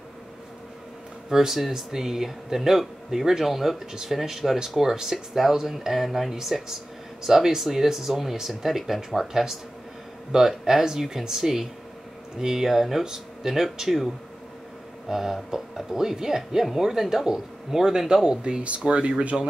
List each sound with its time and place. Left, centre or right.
1.3 s speech: centre; by 19.4 s right